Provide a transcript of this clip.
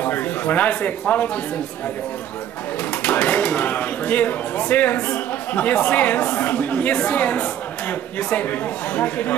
When I say quality things, like it seems you say, I like it.